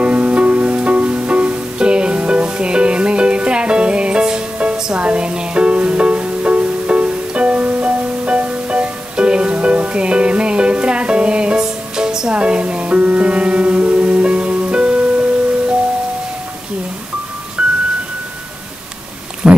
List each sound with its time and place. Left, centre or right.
0.0 s music: right
17.6 s music: right
19.4 s a sound: centre